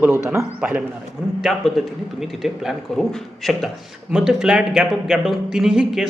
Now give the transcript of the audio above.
होताना पाहायला मिळणार आहे. म्हणून त्या पद्धतीने तुम्ही तिथे प्लॅन करू शकता. मग ते flat, gap up, gap down तिन्ही केस.